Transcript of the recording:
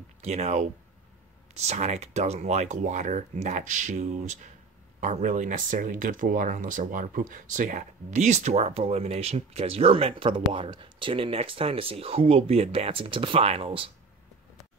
You know, Sonic doesn't like water, and that shoes aren't really necessarily good for water unless they're waterproof. So yeah, these two are up for elimination because you're meant for the water. Tune in next time to see who will be advancing to the finals.